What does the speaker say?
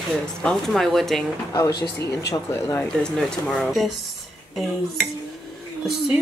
Because after my wedding, I was just eating chocolate like there's no tomorrow. This is the soup.